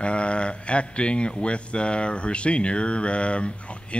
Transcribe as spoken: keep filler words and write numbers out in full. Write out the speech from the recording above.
uh, acting with uh, her senior um,